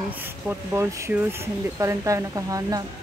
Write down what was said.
Football shoes, hindi pa rin tayo nakahanap.